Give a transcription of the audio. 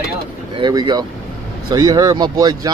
There we go. So you heard my boy John.